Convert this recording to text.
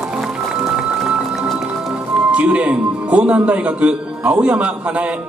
9レーン、甲南大学青山花江。